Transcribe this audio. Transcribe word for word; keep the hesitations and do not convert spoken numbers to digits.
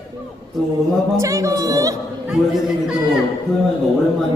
또 음악 방송에서 보여드린 게 또 포엠아이가 오랜만에.